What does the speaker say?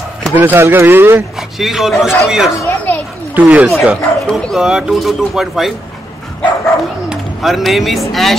कितने साल का भैया ये? She is almost 2 years. 2 years का। 2 to 2.5. Her name is Ash.